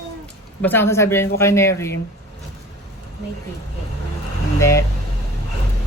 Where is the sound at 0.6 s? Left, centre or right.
Centre.